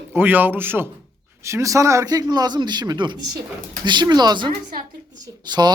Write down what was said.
O yavrusu. Şimdi sana erkek mi lazım, dişi mi? Dur. Dişi. Dişi mi lazım? Her saatlik dişi. Sağ.